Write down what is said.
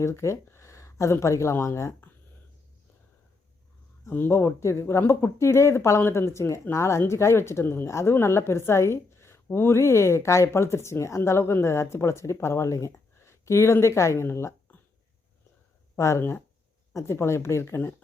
இருக்குது, அதுவும் பறிக்கலாம் வாங்க. ரொம்ப ஒட்டி இருக்குது, ரொம்ப குட்டியிலே இது பழம் வந்துட்டு இருந்துச்சுங்க. 4-5 காய் வச்சுட்டு இருந்ததுங்க. அதுவும் நல்லா பெருசாகி ஊறி காயை பழுத்துருச்சுங்க. அந்த அளவுக்கு இந்த அத்திப்பழ செடி பரவாயில்லைங்க. கீழேருந்தே காய்ங்க நல்லா. பாருங்கள் அத்திப்பழம் எப்படி இருக்குன்னு.